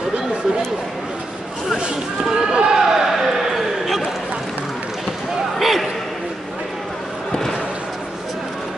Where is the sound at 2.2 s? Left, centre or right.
Centre.